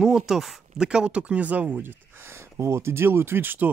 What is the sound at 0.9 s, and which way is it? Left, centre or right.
Speech, centre.